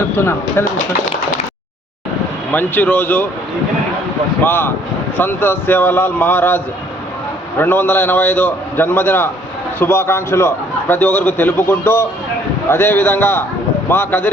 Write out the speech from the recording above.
చెప్తున్నాం. సెలవు తీసుకుంటాం. మంచి రోజు. మా సంత్ సేవాలాల్ మహారాజ్ 285 జన్మదిన శుభాకాంక్షలు ప్రతి ఒక్కరికి తెలుపుకుంటూ, అదేవిధంగా మా కదిరి.